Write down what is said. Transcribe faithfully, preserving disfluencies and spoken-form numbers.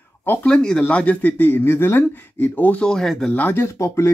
Auckland is the largest city in New Zealand. It also has the largest population.